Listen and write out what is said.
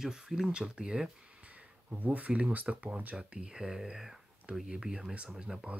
जो फीलिंग चलती है वो फीलिंग उस तक पहुंच जाती है। तो ये भी हमें समझना बहुत।